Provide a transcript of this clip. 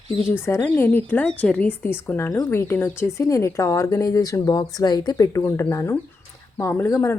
ఇవి చూసారా, నేను ఇట్లా చెర్రీస్ తీసుకున్నాను. వీటిని వచ్చేసి నేను ఇట్లా ఆర్గనైజేషన్ బాక్స్లో అయితే పెట్టుకుంటున్నాను. మామూలుగా మనం